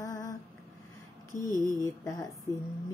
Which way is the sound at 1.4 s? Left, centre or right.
Centre.